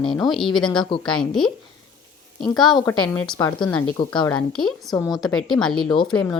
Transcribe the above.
నేను. ఈ విధంగా కుక్ అయింది. ఇంకా ఒక 10 మినిట్స్ పడుతుందండి కుక్ అవ్వడానికి. సో మూత పెట్టి మళ్ళీ లో ఫ్లేమ్లో.